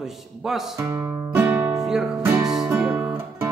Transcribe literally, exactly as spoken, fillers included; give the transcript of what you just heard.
То есть бас вверх, вниз, вверх.